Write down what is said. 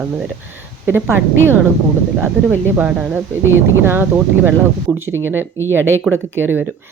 വരും. പിന്നെ പട്ടി കാണും കൂടുതൽ, അതൊരു വലിയ പാടാണ്. പിന്നെ ഇതിങ്ങനെ ആ തോട്ടിൽ വെള്ളമൊക്കെ കുടിച്ചിട്ടിങ്ങനെ ഈ ഇടയിൽ കൂടെ ഒക്കെ കയറി വരും.